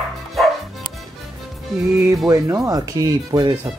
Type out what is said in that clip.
Y bueno, aquí puedes